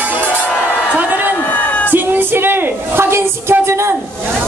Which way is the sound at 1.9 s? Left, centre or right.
Right.